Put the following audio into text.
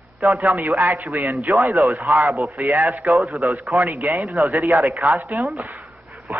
Don't tell me you actually enjoy those horrible fiascos with those corny games and those idiotic costumes.